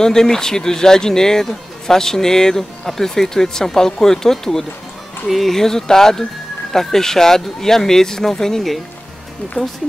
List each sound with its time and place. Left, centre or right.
0.0 s a man's voice: centre
9.6 s speech: left